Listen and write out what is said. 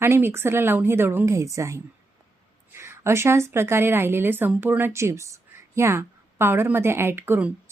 आणि मिक्सरला लावून हे दळून घ्यायचं आहे. अशाच प्रकारे राहिलेले संपूर्ण चिप्स ह्या पावडरमध्ये ॲड करून.